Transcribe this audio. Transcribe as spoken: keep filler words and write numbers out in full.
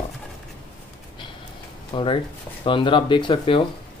Alright, तो अंदर आप देख सकते हो।